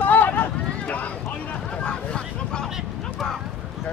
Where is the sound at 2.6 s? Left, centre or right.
Centre.